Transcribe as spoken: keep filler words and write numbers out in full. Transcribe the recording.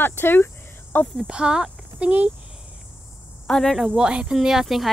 Part two of the park thingy. I don't know what happened there. I think I